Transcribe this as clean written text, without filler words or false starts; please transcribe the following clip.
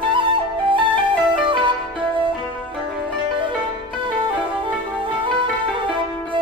(no speech)